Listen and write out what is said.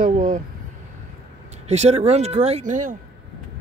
So he said it runs great now.